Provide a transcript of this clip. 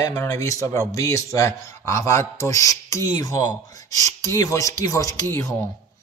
Ma non hai visto, però ho visto, eh. Ha fatto schifo, schifo, schifo, schifo.